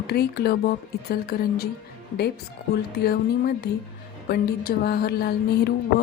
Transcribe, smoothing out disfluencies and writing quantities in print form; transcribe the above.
Rotary Club of Ichalkaranji Deaf School तिळवणीमध्ये Pandit Jawaharlal Nehru व.